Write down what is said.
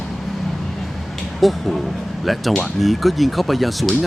โอ้โห และจังหวะนี้ก็ยิงเข้าไปอย่างสวยงาม